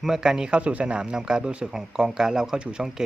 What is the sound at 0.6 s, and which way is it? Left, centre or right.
Speech, right.